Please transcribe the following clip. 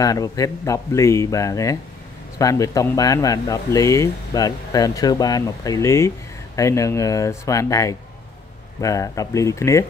បាទប្រភេទ10លីបាទណាស្វានបេតុងបានបាទ10លីបាទស្វានឈើបាន20លីហើយនឹងស្វានដែកបាទ10លីដូចគ្នា។